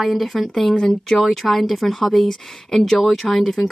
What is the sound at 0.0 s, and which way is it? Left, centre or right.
A woman's voice, centre.